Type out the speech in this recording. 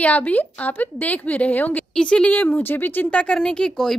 अभी आप देख भी रहे होंगे। इसीलिए मुझे भी चिंता करने की कोई।